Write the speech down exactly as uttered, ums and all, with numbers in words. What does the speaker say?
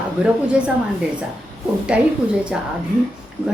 अग्रपूजेचा मान द्यायचा. कोणत्याही पूजेच्या आधी.